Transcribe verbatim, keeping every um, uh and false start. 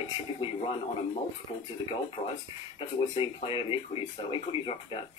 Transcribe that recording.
Typically run on a multiple to the gold price. That's what we're seeing play out in equities. So equities are up about